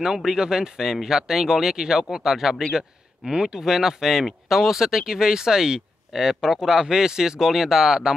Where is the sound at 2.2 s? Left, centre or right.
Centre.